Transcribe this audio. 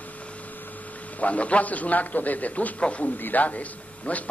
Cuando tú haces un acto desde tus profundidades, no es